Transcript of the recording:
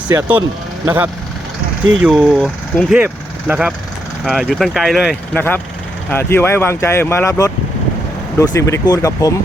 เสี่ยต้นนะครับ ที่อยู่กรุงเทพนะครับ อยู่ตั้งไกลเลยนะครับ ที่ไว้วางใจมารับรถ ดูดสิ่งปฏิกูลกับผม